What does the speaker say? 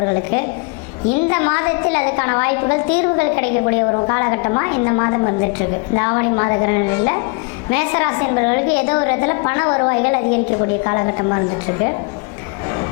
இந்த மாதத்தில் அதுக்கான வாய்ப்புகள், தீர்வுகள் கிடைக்கக்கூடிய ஒரு காலகட்டமாக இந்த மாதம் வந்துட்டுருக்கு. இந்த ஆவணி மாத கிரகநிலையில் மேசராசி என்பவர்களுக்கு ஏதோ ஒரு விதத்தில் பண வருவாய்கள் அதிகரிக்கக்கூடிய காலகட்டமாக இருந்துகிட்ருக்கு.